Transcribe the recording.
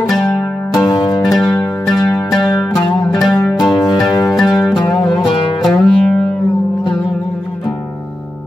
(no speech)